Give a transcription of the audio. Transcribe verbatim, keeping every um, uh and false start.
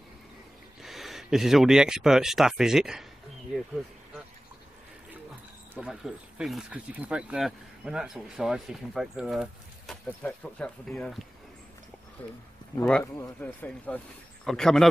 This is all the expert stuff, is it? Yeah, because uh, got to make sure it's fins, because you can break the, when that sort of size, you can break the uh, the pecs. Watch out for the uh, fin. Right. The fin, so. I'm coming over.